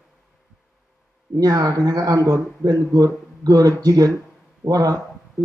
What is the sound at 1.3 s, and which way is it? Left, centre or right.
Speech, right.